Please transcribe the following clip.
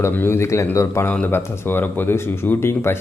மியூசிக்கில் எந்த ஒரு படம் வந்து பார்த்தா ஸோ வரப்போகுது. So shooting first.